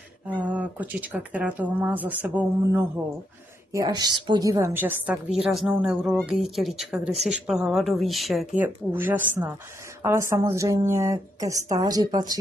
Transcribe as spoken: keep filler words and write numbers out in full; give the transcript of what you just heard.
Kočička, která toho má za sebou mnoho, je až s podivem, že s tak výraznou neurologií tělíčka kdysi šplhala do výšek, je úžasná. Ale samozřejmě ke stáří patří.